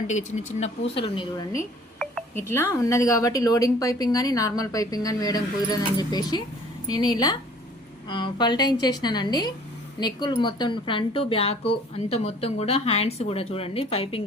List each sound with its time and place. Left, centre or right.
0.1 s a woman's voice: left